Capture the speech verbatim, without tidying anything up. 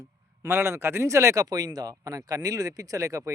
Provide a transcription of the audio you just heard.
మనలను కదిలించలేకపోయిందా? మనం కన్నీళ్లు తెప్పించలేకపోయిందా?